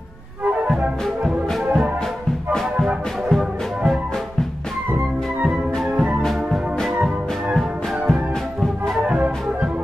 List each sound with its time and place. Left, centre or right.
1.2 s music: centre
3.3 s music: centre
5.4 s music: centre
6.2 s music: centre